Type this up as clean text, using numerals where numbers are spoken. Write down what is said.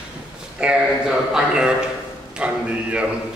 And I'm Eric. I'm the